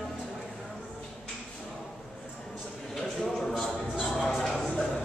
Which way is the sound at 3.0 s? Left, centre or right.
Centre.